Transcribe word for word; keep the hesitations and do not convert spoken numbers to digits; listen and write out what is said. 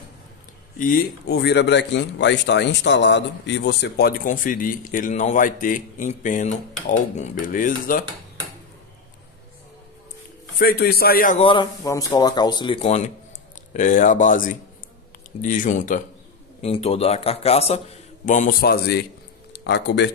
E o virabrequim vai estar instalado e você pode conferir, ele não vai ter empeno algum, beleza? Feito isso aí, agora vamos colocar o silicone, é, a base de junta em toda a carcaça. Vamos fazer a cobertura.